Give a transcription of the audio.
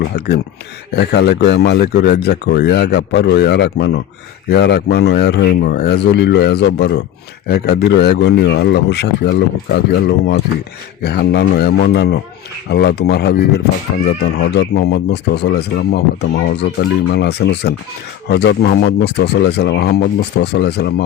হাকিম, এ খালেক, এ মালিক, রাজ্জাক, ইয়া গাফফার, ইয়া রাহমানো, ইয়া রাহমানো, ইয়া রহিম, ইয়া জলিল, ইয়া জব্বার, এ কাদির, এ গনিয়, আল্লাহু শাফি, আল্লাহু কাফি, আল্লাহু মাফি, এ হান্নানো, এ মন্নানো। আল্লাহ, তোমার হাবিবের পাক পাঞ্জাতন হযরত মুহাম্মদ মুস্তাফা সাল্লাল্লাহু আলাইহি সাল্লাম, মা ফাতেমা, হযরত আলী, ইমাম হাসান হোসেন, হযরত মুহাম্মদ মুস্তাফা সাল্লাল্লাহু আলাইহি সাল্লাম, আহমদ মুস্তাফা সাল্লাল্লাহু আলাইহি সাল্লাম।